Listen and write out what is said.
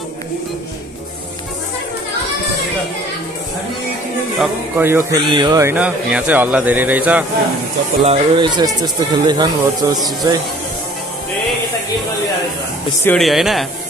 टक्क यो खेल्ने हो हैन। यहाँ चाहिँ हल्ला धेरै रहेछ, चप्पलहरू रहेछ, यस्तो यस्तो खेल्दैछन्। भर्चुअल चाहिँ सिओडी हैन।